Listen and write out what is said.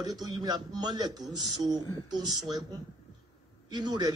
Tó yí mọ́lẹ̀ tó ń sun ẹkún inú rẹ̀.